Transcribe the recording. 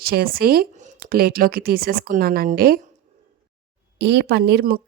చేసి ప్లేట్లోకి తీసేసుకున్నానండి. ఈ పన్నీర్ ముక్క.